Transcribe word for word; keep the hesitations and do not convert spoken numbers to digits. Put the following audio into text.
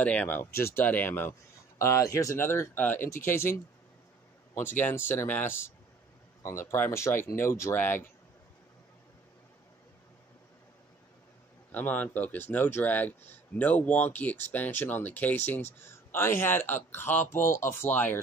Ammo, just dud ammo. Uh, here's another uh, empty casing. Once again, center mass on the Primer Strike, no drag. Come on, focus. No drag, no wonky expansion on the casings. I had a couple of flyers.